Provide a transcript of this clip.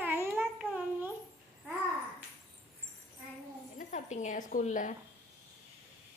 நல்லா இருக்கு மம்மி. என்ன சாப்பிட்டீங்க ஸ்கூலில்?